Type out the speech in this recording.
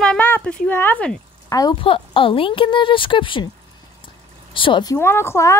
My map if you haven't. I will put a link in the description. So if you want to collab,